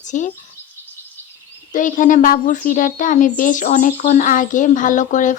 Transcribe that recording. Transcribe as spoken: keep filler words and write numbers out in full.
তো এখানে বাবুর ফিডারটা আমি বেশ অনেকক্ষণ আগে ভালো করে।